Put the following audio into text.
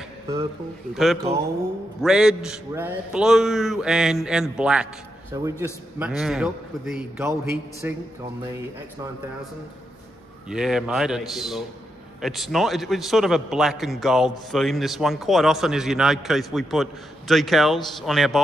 Purple, gold, red, blue, and black. So we've just matched it up with the gold heat sink on the X9000. Yeah, mate, it's not, it's sort of a black and gold theme, this one. Quite often, as you know, Keith, we put decals on our